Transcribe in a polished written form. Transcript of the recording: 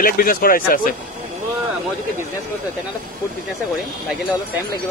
বেলেগ বিজনেছ কৰাৰ ইচ্ছা আছে? মই যদি বিজনেছ কৰোঁ, তেনেহ'লে ফুড বিজনেছে কৰিম, লাগিলে অলপ টাইম লাগিব।